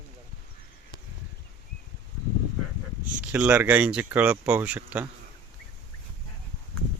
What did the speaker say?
खिल्लार गायींचे कळप पाहू शकता.